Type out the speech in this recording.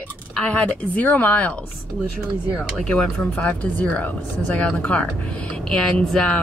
I had 0 miles, literally zero. Like it went from 5 to 0 since I got in the car. And